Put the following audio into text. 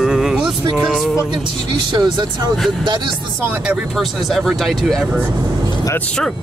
Well, it's because fucking TV shows. That's how. That is the song every person has ever died to ever. That's true.